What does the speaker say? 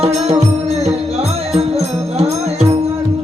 गायक गायक.